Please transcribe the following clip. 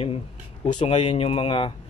Uso ngayon yung mga